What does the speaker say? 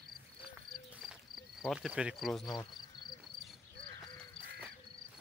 Foarte periculos norul.